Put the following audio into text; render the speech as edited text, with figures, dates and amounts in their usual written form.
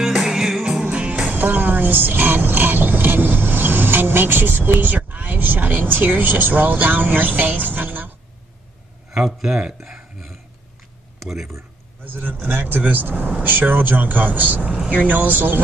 Burns and makes you squeeze your eyes shut and tears just roll down your face from the... How's that? Whatever. Resident and activist Cheryl Johncox. Your nose will